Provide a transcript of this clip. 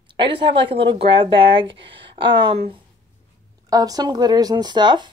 I just have like a little grab bag of some glitters and stuff.